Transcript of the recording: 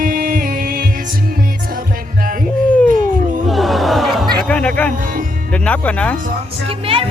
ฉันมีเธอเป็นนาง เดี๋ยวกันเดี๋ยวกันเดี๋ยวนับก่อนนะ กี่เมตร